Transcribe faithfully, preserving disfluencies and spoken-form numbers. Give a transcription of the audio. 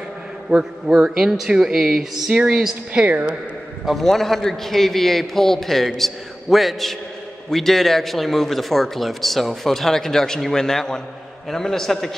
We're, we're into a series pair of one hundred K V A pole pigs, which we did actually move with a forklift, so photonic induction, you win that one. And I'm gonna set the